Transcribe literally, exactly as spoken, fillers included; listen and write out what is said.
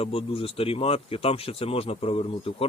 Або дуже старі матки, там ще це можна провернути. В